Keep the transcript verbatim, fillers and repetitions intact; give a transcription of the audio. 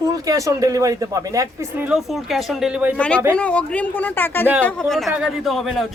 Full cash on ডেলিভারিতে পাবেন। এক পিস নিলেও full cash on ডেলিভারিতে পাবেন। মানে কোনো অগ্রিম কোনো টাকা দিতে হবে না, কোনো না। টাকা দিতে হবে না।